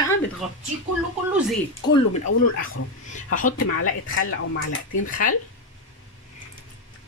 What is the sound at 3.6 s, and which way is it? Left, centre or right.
Speech, left.